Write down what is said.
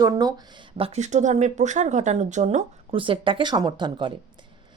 জন্য বা খ্রিস্ট ধর্মের প্রসার ঘটানোর জন্য ক্রুসেডটাকে সমর্থন করে।